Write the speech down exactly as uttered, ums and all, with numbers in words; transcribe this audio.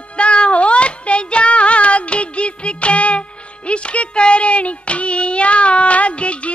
होत जाग जिसके इश्क करण की आग।